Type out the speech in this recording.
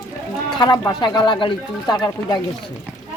খারাপ ভাষা গালাগালি তুই টাকার কইরা গেছে।